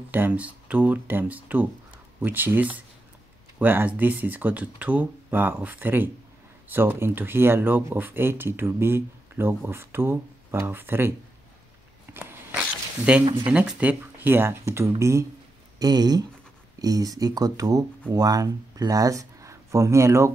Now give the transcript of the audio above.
Times 2 times 2, which is, whereas this is equal to 2 power of 3. So into here log of 8, it will be log of 2 power of 3. Then in the next step here, it will be a is equal to 1 plus, from here log.